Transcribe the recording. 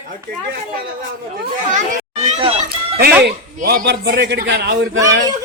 ಏಯ್, ಬರ್ರಿ ಕಡೆ ನಾವು ಇರ್ತಾವ.